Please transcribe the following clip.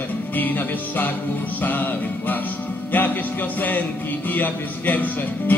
i na wieszaku szary płaszcz. Jakieś piosenki i jakieś wiersze.